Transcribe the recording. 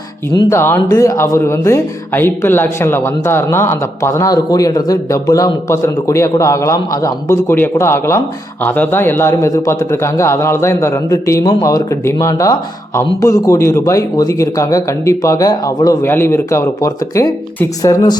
இந்த ஆண்டு அவர் வந்து ஐபிஎல் ஆக்ஷனில் வந்தார்னா அந்த 16 கோடின்றது டபுளாக 32 கோடியாக கூட ஆகலாம், அது 50 கோடியாக கூட ஆகலாம். அதை தான் எல்லாரும் எதிர்பார்த்துட்டு இருக்காங்க. அதனால தான் இந்த ரெண்டு டீமும் அவருக்கு டிமாண்டாக 50 கோடி ரூபாய் ஒதுக்கியிருக்காங்க. கண்டிப்பாக அவ்வளோ வேல்யூ இருக்குது அவர் போகிறதுக்கு. சிக்ஸர்னு.